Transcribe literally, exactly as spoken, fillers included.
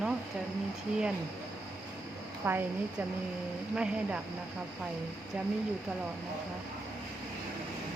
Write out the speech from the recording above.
เนาะจะมีเทียน ไฟนี้จะมีไม่ให้ดับนะคะ ไฟจะมีอยู่ตลอดนะคะ